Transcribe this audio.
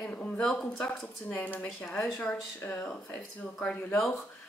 En om wel contact op te nemen met je huisarts of eventueel cardioloog.